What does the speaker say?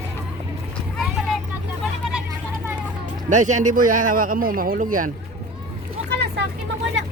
Dahil si Andy Boy, ha, hawakan mo, mahulog yan. Huwag ka lang sa akin, mawala.